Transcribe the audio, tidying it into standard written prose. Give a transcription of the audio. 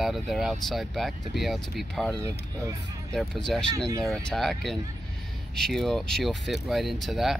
Out of their outside back to be able to be part of their possession and their attack, and she'll fit right into that.